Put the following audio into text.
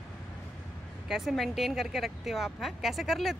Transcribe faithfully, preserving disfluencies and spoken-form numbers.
कैसे मेंटेन करके रखते हो आप, हैं? कैसे कर लेते?